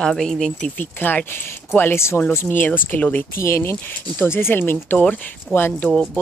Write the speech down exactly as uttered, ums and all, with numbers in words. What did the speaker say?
Sabe identificar cuáles son los miedos que lo detienen. Entonces el mentor, cuando